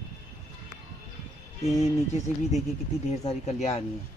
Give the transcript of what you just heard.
ये नीचे से भी देखिए कितनी ढेर सारी कलियाँ आ रही हैं।